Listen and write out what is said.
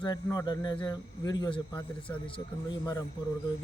Not અને જે video છે 35-40 સેકન્ડનો એ મારામાં ફોરવર્ડ કરી.